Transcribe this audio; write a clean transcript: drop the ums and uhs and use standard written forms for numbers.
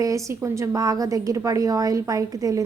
వేసి కొంచెం బాగా దగ్గర పడి ఆయిల్ పైకి తేలి.